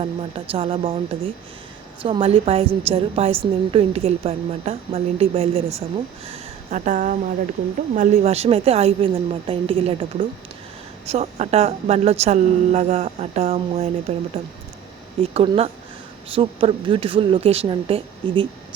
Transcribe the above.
అనమాట, చాలా బాగుంటుంది. సో మళ్ళీ పాయసం ఇచ్చారు, పాయసం తింటూ ఇంటికి వెళ్ళిపోయాను అనమాట. మళ్ళీ ఇంటికి బయలుదేరేసాము. అటా మాట్లాడుకుంటూ మళ్ళీ వర్షం అయితే ఆగిపోయిందనమాట ఇంటికి వెళ్ళేటప్పుడు. సో అటా బండిలో చల్లగా అటా మూవ్ అయిపోయానమాట. ఇక్కడున్న super beautiful location అంటే ఇది.